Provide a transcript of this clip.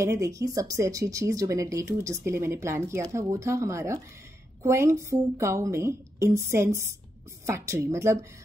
मैंने देखी सबसे अच्छी चीज़ जो मैंने डे 2 जिसके लिए मैंने प्लान किया था वो था हमारा क्वेंग फू काओ में इंसेंस फैक्ट्री। मतलब